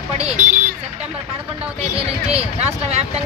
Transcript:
పడి సెప్టెంబర్ 11వ తేదీ నుంచి రాష్ట్ర వ్యాప్తంగా.